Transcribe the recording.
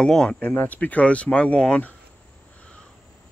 Lawn, and that's because my lawn